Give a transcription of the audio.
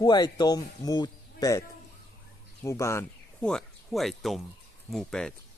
ห้วยต้มหมู่ 8 หมู่บ้านห้วยต้มหมู่ 8.